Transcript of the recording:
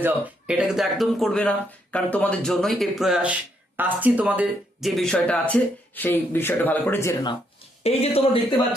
যাও, এটা কিন্তু একদম করবে না, কারণ তোমাদের জন্যই এই প্রয়াস। আসছি, তোমাদের যে বিষয়টা আছে সেই বিষয়টা ভালো করে জেনে নাও। এই যে তোমরা দেখতে পাচ্ছ।